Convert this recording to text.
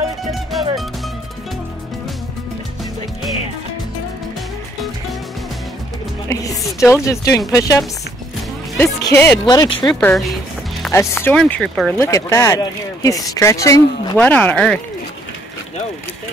He's still just doing push-ups. This kid, what a trooper. A stormtrooper, look at that. He's stretching. What on earth?